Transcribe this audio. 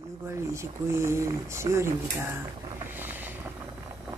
6월 29일 수요일입니다.